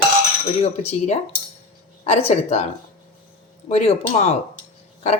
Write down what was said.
1 cup ചീര അരച്ചെടുത്തതാണ്. 1 cup മാവ്.